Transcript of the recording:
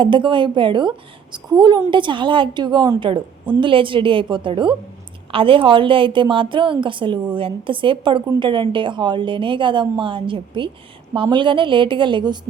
బద్ధకం అయిపోయాడు. స్కూల్ ఉంటే చాలా యాక్టివ్గా ఉంటాడు, ముందు లేచి రెడీ అయిపోతాడు. అదే హాలిడే అయితే మాత్రం ఇంక అసలు ఎంతసేపు పడుకుంటాడంటే హాలిడేనే కదమ్మా అని చెప్పి మామూలుగానే లేటుగా లెగుస్తున్నాడు.